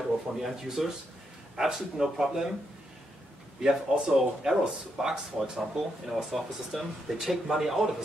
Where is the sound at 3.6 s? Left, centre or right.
Centre.